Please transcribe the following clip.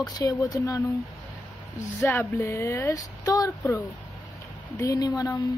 చేయబోతున్నాను jobless Thor pro. దీన్ని మనం